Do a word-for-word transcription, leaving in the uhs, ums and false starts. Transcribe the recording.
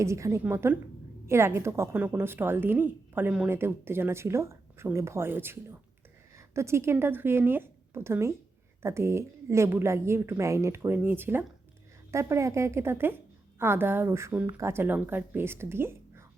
কেজিখানেক মতন। এর আগে তো কখনও কোনো স্টল দিইনি, ফলে মনেতে উত্তেজনা ছিল, সঙ্গে ভয়ও ছিল। তো চিকেনটা ধুয়ে নিয়ে প্রথমেই তাতে লেবু লাগিয়ে একটু ম্যারিনেট করে নিয়েছিলাম। তারপরে একে একে তাতে আদা, রসুন, কাঁচা লঙ্কার পেস্ট দিয়ে।